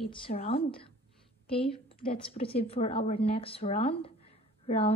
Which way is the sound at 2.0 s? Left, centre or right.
Centre.